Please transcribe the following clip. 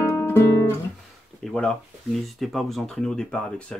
Et voilà, n'hésitez pas à vous entraîner au départ avec celle.